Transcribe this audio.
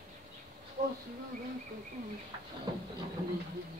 O sırada kapı.